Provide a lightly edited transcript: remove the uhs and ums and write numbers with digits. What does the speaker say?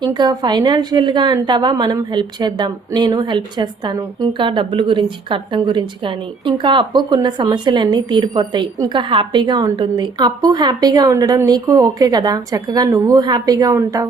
ఇంకా ఫైనాన్షియల్ గా అంటావా, మనం హెల్ప్ చేద్దాం, నేను హెల్ప్ చేస్తాను. ఇంకా డబ్బుల గురించి, కట్నం గురించి కానీ ఇంకా అప్పుకున్న సమస్యలన్నీ తీరిపోతాయి. ఇంకా హ్యాపీగా ఉంటుంది. అప్పు హ్యాపీగా ఉండడం నీకు ఓకే కదా, చక్కగా నువ్వు హ్యాపీగా ఉంటావు.